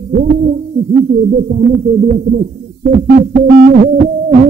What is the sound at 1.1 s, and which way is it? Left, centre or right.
Speech, right.